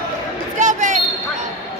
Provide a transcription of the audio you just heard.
Let's go, babe.